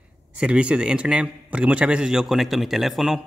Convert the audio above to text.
Servicio de internet, porque muchas veces yo conecto mi teléfono.